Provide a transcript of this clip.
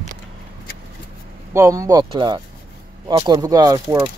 Bumboclaat. Walk on fi go all 4.